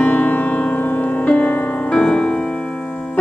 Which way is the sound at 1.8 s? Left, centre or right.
Left.